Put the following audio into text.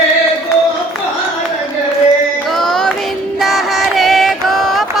Gopala Hare. Govinda Hare Gopala.